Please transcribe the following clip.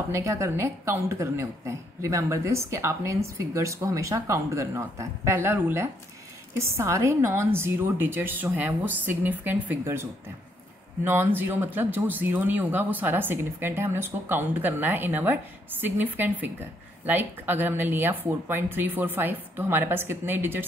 आपने क्या करने हैं, काउंट करने होते हैं। रिमेंबर this कि आपने इन फिगर्स को हमेशा काउंट करना होता है। पहला रूल है कि सारे non zero digits जो हैं वो सिग्निफिकेंट फिगर्स होते हैं। नॉन जीरो मतलब जो जीरो नहीं होगा वो सारा सिग्निफिकेंट है, हमने उसको काउंट करना है in our significant figure. Like अगर हमने लिया 4.345 तो हमारे पास कितने डिजिट्स